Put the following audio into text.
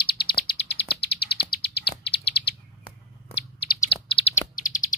(no speech)